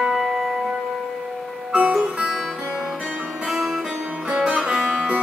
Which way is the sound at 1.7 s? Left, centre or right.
Right.